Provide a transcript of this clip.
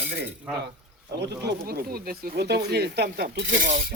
Андрей, Да. А вот тут попробуй. Вот тут десь, Вот там, ні, там, тут.